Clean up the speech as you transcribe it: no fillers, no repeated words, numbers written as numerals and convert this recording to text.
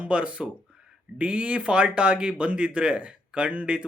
Numbers ಡಿಫಾಲ್ಟಾಗಿ ಬಂದಿದ್ದರೆ ಖಂಡಿತ.